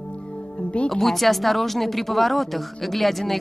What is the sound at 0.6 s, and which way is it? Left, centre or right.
Music, left.